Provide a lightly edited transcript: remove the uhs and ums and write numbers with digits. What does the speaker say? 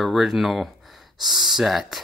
Original set.